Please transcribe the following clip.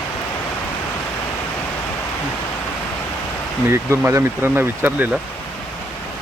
मी एक दोन माझ्या मित्रांना विचारलेलं.